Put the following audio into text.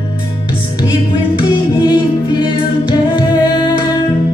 Sleep with me if you dare.